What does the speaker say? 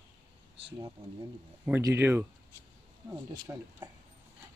Snap on the end of that. What'd you do? No, I'm just trying to.